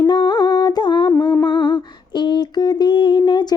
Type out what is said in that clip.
ધામમાં એક દિન.